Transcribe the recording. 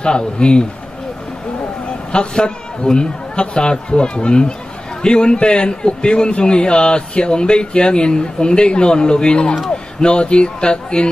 Sa uh hi. Haksat hun, haksa thuak hun. Hih hun pen ukpi hun sung hi a, siah hong bei ciangin hong deih nawn loin, nawhcih takin.